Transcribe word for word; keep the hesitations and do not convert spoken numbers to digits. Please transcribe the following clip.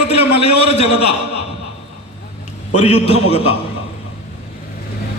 കേരളത്തിലെ മലയോര ജനത ഒരു യുദ്ധമുഖത്താണ്.